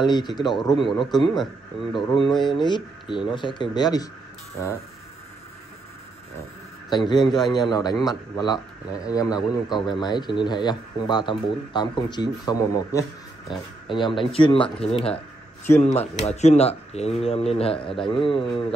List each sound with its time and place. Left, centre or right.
0.0 s a man's voice: centre
6.9 s a man's voice: centre